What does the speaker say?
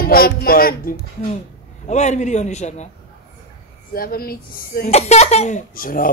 iPad. Abaye ari miliyoni 100. Zavamo iki? 100.